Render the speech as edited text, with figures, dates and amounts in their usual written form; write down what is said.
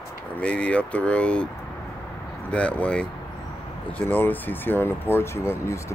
Or maybe up the road that way. But you notice he's here on the porch. He wasn't used to